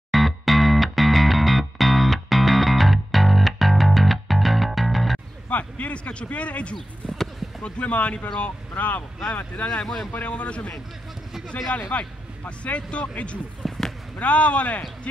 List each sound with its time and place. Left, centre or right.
0.1 s music: centre
5.5 s speech: left
9.7 s speech: centre
10.2 s speech: left
11.9 s speech: left
13.7 s basketball bounce: centre
14.1 s speech: left